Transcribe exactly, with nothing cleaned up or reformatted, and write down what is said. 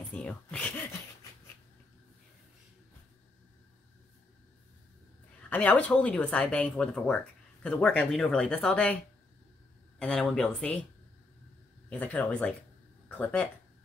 See you. I mean, I would totally do a side bang for them for work. Because at work, I lean over like this all day, and then I wouldn't be able to see. Because I could always, like, clip it.